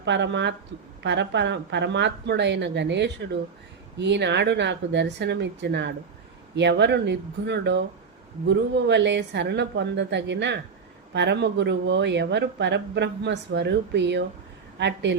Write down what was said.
పరమాత్ముడైన గణేశుడు ఈనాడు నాకు దర్శనమిచ్చినాడు. ఎవరు నిర్గుణుడో, గురువు వలె శరణు పొందతగిన పరమగురువో, ఎవరు పరబ్రహ్మ స్వరూపియో అట్టి.